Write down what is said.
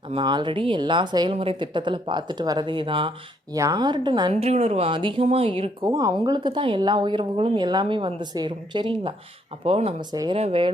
நம்ம ஆல்ரெடி எல்லா செயல்முறை திட்டத்தில் பார்த்துட்டு வரதே தான். யார்கிட்ட நன்றி உணர்வு அதிகமாக இருக்கோ அவங்களுக்கு தான் எல்லா உயர்வுகளும் எல்லாமே வந்து சேரும். சரிங்களா? அப்போது நம்ம செய்கிற வேலை.